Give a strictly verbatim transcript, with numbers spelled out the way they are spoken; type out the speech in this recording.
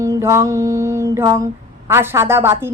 ঢং ঢং, আর সাদা বাতি।